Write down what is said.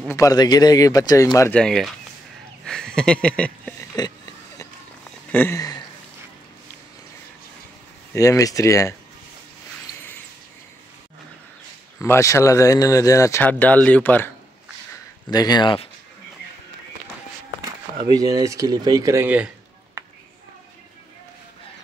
ऊपर से गिरेगी, बच्चे भी मर जाएंगे। ये मिस्त्री हैं माशाल्लाह से, इन्होंने देना छत डाल दी ऊपर। देखें आप, अभी जो है इसकी लिपाई करेंगे।